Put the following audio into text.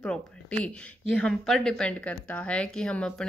Property. ये हम पर डिपेंड करता है कि हम अपने।